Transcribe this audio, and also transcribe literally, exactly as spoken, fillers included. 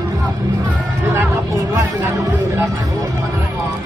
พี่นัทยกมือด้วยพี่นัทยกมือเวลาถ่ายรูปมันจะได้มอง